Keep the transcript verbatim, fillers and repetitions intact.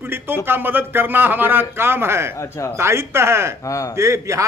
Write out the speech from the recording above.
पीड़ितों का मदद करना हमारा काम है, अच्छा। दायित्व है। हाँ। बिहार।